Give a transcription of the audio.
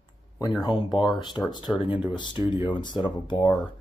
When your home bar starts turning into a studio instead of a bar.